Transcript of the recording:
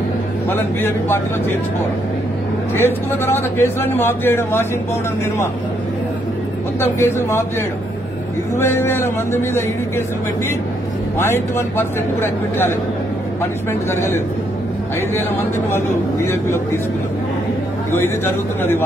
వాళ్ళని బీజేపీ పార్టీలో చేర్చుకోవడం, చేర్చుకున్న తర్వాత కేసులన్నీ మాఫ్ చేయడం, వాషింగ్ పౌడర్ నిర్మా మొత్తం కేసులు మాఫ్ చేయడం. 20,000 మంది మీద ఈడీ కేసులు పెట్టి 0.1% కూడా అక్విట్ కాలేదు, పనిష్మెంట్ జరగలేదు. 5,000 మందిని వాళ్ళు బీజేపీలోకి తీసుకున్నారు. ఇగో ఇది జరుగుతున్నది.